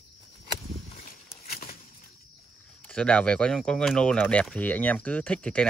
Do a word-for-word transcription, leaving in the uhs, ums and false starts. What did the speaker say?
Sẽ đào về có có cái nô nào đẹp thì anh em cứ thích thì cây nào.